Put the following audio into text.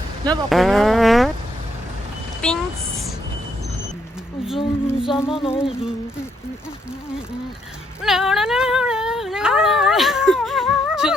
Ne bakıyorsun? Things. Uzun zaman oldu.